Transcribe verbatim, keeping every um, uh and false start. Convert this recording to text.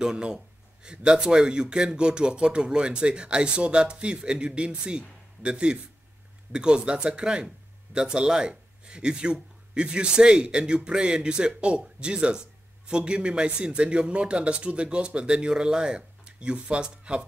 Don't know. That's why you can't go to a court of law and say, I saw that thief, and you didn't see the thief, because that's a crime. That's a lie. If you if you say and you pray and you say, oh, Jesus, forgive me my sins, and you have not understood the gospel, then you're a liar. You first have